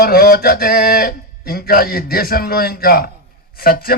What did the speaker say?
రోచతే. ఇంకా ఈ దేశంలో ఇంకా సత్యం.